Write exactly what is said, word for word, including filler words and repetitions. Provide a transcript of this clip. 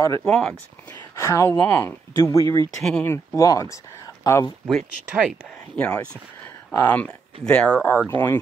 Audit logs. How long do we retain logs? Of which type? You know, it's, um, there are going